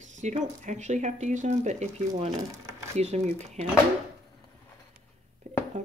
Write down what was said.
You don't actually have to use them, but if you want to use them, you can. But